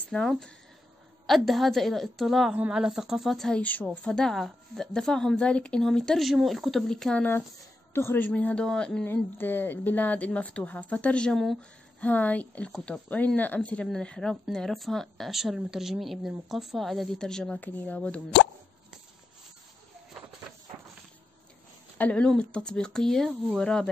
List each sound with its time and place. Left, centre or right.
0.1 s speech: centre
7.2 s a woman's voice: left
8.3 s speech: centre
9.0 s a woman's voice: left; by 11.5 s centre
12.0 s speech: centre
17.6 s a woman's voice: left
21.9 s speech: centre